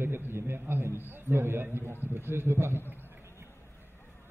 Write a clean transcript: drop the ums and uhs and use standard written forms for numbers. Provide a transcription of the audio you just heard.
La quatrième mère Arenis, lauréat du Grand Steeplechase de Paris.